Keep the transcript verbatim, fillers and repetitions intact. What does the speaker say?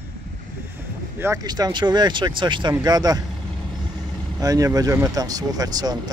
Jakiś tam człowieczek coś tam gada, a nie będziemy tam słuchać, co on tam.